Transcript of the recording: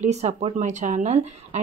Please support my channel.